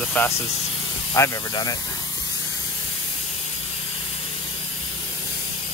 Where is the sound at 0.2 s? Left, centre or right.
Centre.